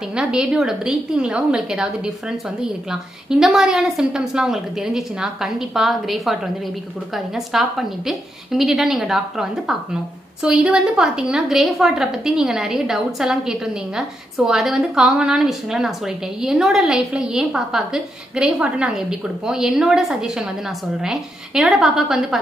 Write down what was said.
பார்த்தீங்கன்னா பேபியோட ப்ரீத்திங்கில் உங்களுக்கு ஏதாவது டிஃப்ரென்ஸ் வந்து இருக்கலாம். இந்த மாதிரியான சிம்டம்ஸ்லாம் உங்களுக்கு தெரிஞ்சிச்சுன்னா கண்டிப்பாக கிரேப் வாட்டர் வந்து பேபிக்கு கொடுக்காதீங்க. ஸ்டாப் பண்ணிட்டு இமீடியட்டாக நீங்கள் டாக்டரை வந்து பார்க்கணும். ஸோ இது வந்து பார்த்தீங்கன்னா கிரேப் வாட்டரை பற்றி நீங்கள் நிறைய டவுட்ஸ் எல்லாம் கேட்டிருந்தீங்க. ஸோ அது வந்து காமனான விஷயங்களை நான் சொல்லிட்டேன். என்னோட லைஃப்பில் ஏன் பாப்பாவுக்கு கிரேப் வாட்டர் நாங்கள் எப்படி கொடுப்போம், என்னோட சஜஷன் வந்து நான் சொல்கிறேன். என்னோட பாப்பாவுக்கு வந்து